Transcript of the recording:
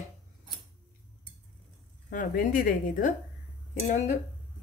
ಹಾಂ, ಬೆಂದಿದೆ ಈಗ ಇದು. ಇನ್ನೊಂದು.